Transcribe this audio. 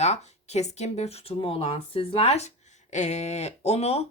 Keskin bir tutumu olan sizler onu